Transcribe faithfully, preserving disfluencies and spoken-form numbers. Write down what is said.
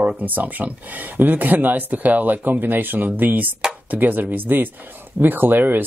Consumption. It would be kinda nice to have like combination of these together with these. It'd be hilarious.